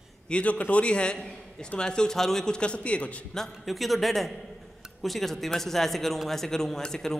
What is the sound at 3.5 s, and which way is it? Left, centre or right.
A man's voice, centre.